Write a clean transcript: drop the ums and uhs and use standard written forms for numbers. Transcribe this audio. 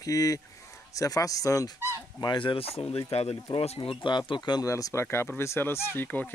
Que se afastando, mas elas estão deitadas ali próximo. Vou estar tocando elas para cá para ver se elas ficam aqui.